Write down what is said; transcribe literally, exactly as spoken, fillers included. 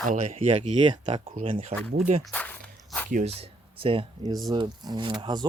Але як є, так уже нехай буде. Такі ось це із газону.